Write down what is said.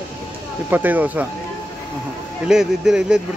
25 ವರ್ಷ. ಹಾಂ ಹಾಂ. ಇಲ್ಲೇ ಇದ್ದಿಲ್ಲ, ಇಲ್ಲೇ ಇದ್ಬಿಡ್ತೀರಾ?